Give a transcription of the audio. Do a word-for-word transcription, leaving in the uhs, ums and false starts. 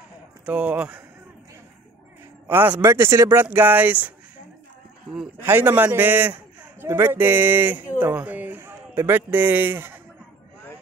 Ito. Ah, birthday celebrant, guys. Mm, Hi naman, be. Happy birthday. Ito. Happy birthday.